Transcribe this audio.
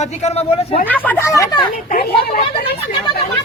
અધિકારમાં બોલે છે. આ બધા હતા.